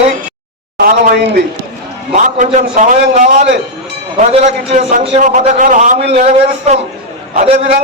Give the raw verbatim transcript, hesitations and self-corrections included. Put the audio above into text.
కాలమైంది. మాకు కొంచెం సమయం కావాలి. ప్రజలకు ఇచ్చిన సంక్షేమ పథకాలు, హామీలు నెరవేరుస్తాం. అదేవిధంగా.